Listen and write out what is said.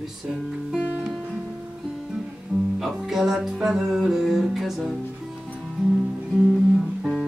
Viszek, napkelet felől érkezek.